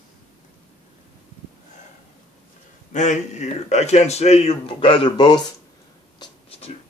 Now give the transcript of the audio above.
Man, I can't say you guys are both.